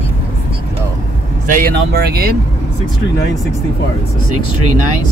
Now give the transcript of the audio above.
So, say your number again. 639-1647. 639.